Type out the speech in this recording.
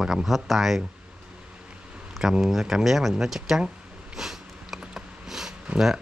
Mà cầm hết tay, cầm cảm giác là nó chắc chắn. Đó.